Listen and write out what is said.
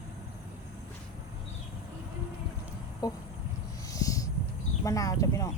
โอ้ มะนาวจ้ะพี่น้อง